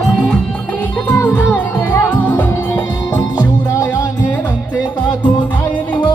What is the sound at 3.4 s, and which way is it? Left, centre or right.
Music, left.